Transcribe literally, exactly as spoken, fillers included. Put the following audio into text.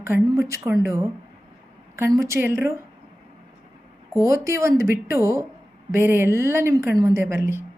ಕಣ್ಣು ಮುಚ್ಕೊಂಡು, ಕಣ್ಮುಚ್ಚಿ ಎಲ್ಲರೂ, ಕೋತಿ ಒಂದು ಬಿಟ್ಟು ಬೇರೆ ಎಲ್ಲ ನಿಮ್ಮ ಕಣ್ಮುಂದೆ ಬರಲಿ.